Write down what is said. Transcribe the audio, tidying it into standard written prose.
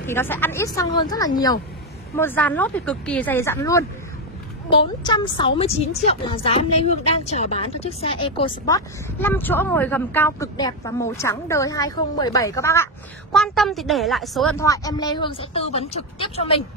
Thì nó sẽ ăn ít xăng hơn rất là nhiều. Một dàn lốp thì cực kỳ dày dặn luôn. 469 triệu là giá em Lê Hương đang chào bán cho chiếc xe EcoSport 5 chỗ ngồi gầm cao cực đẹp và màu trắng đời 2017 các bác ạ. Quan tâm thì để lại số điện thoại, em Lê Hương sẽ tư vấn trực tiếp cho mình.